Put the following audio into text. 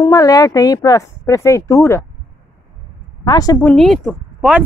Um alerta aí para a prefeitura. Acha bonito? Pode.